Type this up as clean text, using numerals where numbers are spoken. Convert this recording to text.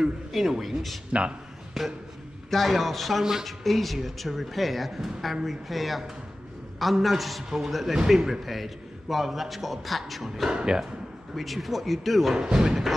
Inner wings. No. But they are so much easier to repair and repair unnoticeable that they've been repaired, rather that's got a patch on it. Yeah. Which is what you do on when the car.